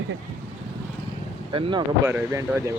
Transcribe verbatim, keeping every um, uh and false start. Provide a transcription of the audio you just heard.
તને ન ખબર હોય બેન્ડ વાજે.